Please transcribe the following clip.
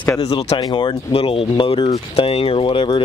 It's got this little tiny horn, little motor thing or whatever it